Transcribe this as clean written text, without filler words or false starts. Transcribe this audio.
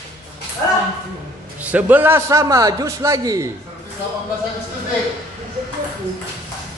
11 sama, jus lagi. 18 Agustus, Dik.